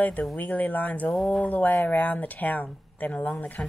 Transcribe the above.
The wiggly lines all the way around the town, then along the country.